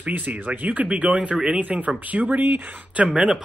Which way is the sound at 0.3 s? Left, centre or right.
Right.